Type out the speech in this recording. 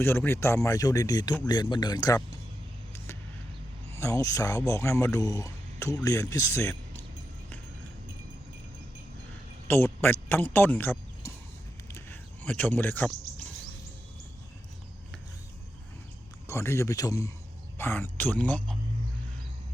ผู้ชมที่ติดตามมาโชคดีๆทุเรียนบ้านเนินครับ น้องสาวบอกให้มาดูทุเรียนพิเศษ ตูดเป็ดทั้งต้นครับ มาชมกันเลยครับ ก่อนที่จะไปชมผ่านสวนเงาะ